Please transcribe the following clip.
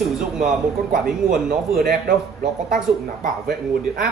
Sử dụng một con quản lý nguồn nó vừa đẹp đâu, nó có tác dụng là bảo vệ nguồn điện áp.